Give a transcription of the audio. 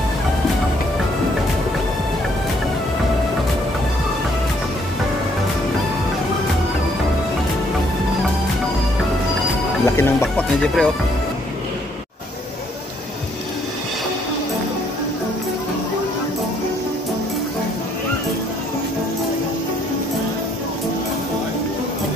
Laki ng backpack ni Jeffrey, oh.